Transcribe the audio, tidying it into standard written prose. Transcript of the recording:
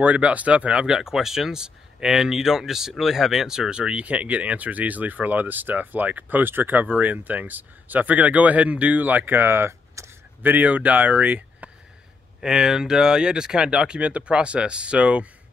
Worried about stuff, and I've got questions, and you don't just really have answers, or you can't get answers easily for a lot of this stuff, like post-recovery and things. So I figured I'd go ahead and do like a video diary and yeah, just kind of document the process. So